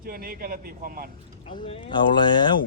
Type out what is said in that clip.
ชื่อนี้การันตีความมัน เอาแล้ว